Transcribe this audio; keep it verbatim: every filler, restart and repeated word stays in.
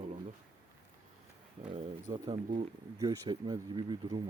Davranır. Ee, zaten bu göy çekmez gibi bir durum.